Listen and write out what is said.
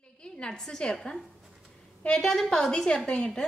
ഇതിലേക്ക് നട്ട്സ് ചേർക്കാം. ഏറ്റവും ആദ്യം പകുതി ചേർത്ത് കഴിഞ്ഞിട്ട്